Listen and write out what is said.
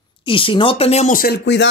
Y si no tenemos el cuidado,